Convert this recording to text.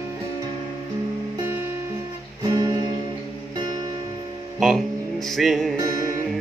Ang sing.